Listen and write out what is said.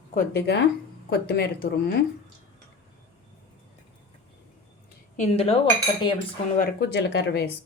కొద్దిగా కొత్తిమీర తురుము, ఇందులో 1 టేబుల్ స్పూన్ వరకు జీలకర్ర వేసుకో.